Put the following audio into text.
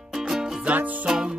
That song.